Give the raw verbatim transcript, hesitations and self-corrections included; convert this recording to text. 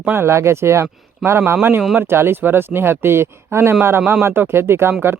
પણ લાગે છે. મારા મામાની ઉંમર ચાલીસ વર્ષની હતી અને મારા મામા તો ખેતી કામ કરતા.